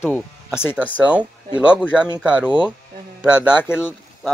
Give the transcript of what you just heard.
auto-aceitação e logo já me encarou para dar aquele.